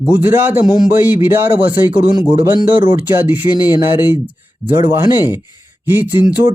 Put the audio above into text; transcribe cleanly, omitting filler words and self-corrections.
गुजरात, मुंबई, विरार, वसईकडून घोडबंदर रोडच्या दिशेने येणारी जड वाहने ही चिंचोटी.